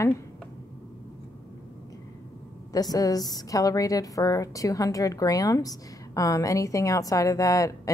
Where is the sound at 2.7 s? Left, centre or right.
Left.